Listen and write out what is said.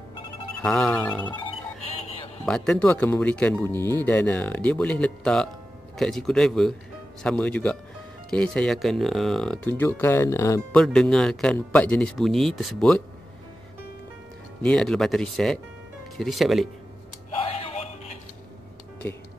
Ha. Button tu akan memberikan bunyi dan dia boleh letak kat Zico driver sama juga. Okey, saya akan tunjukkan, perdengarkan empat jenis bunyi tersebut. Ni adalah button reset. Kita reset balik. Okey.